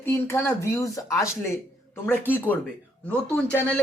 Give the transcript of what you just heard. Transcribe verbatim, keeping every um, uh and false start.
তিনখানা ভিউজ আসলে তোমরা কি করবে? নতুন চ্যানেলে।